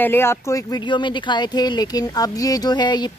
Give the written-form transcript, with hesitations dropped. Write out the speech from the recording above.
पहले आपको एक वीडियो में दिखाए थे, लेकिन अब ये जो है ये।